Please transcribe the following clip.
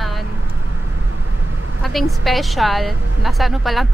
Nothing special. Nasa ano pa lang.